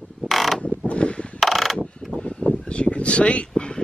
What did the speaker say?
As you can see.